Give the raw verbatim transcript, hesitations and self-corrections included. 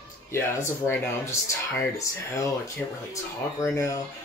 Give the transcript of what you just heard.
Yeah, as of right now, I'm just tired as hell. I can't really talk right now.